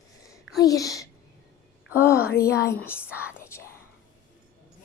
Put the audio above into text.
Hayır. Oh, rüyaymış sadece.